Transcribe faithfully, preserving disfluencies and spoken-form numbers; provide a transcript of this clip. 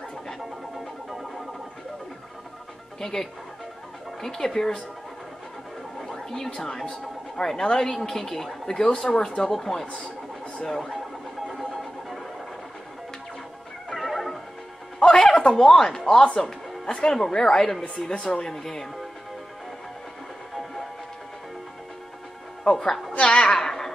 Take that. Kinky. Kinky appears a few times. Alright, now that I've eaten Kinky, the ghosts are worth double points. So... Oh, hey, I got the wand! Awesome! That's kind of a rare item to see this early in the game. Oh, crap. Ah!